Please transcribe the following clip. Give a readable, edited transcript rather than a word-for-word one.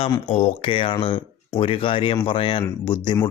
ഓക്കെയാണ്. ഒരു കാര്യം പറയാൻ ബുദ്ധിമുട്ട്.